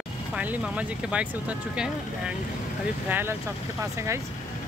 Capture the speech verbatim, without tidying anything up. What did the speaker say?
Finally मामा जी के bike से उतर चुके हैं एंड अभी फिरायालाल चौक के पास है गाइस।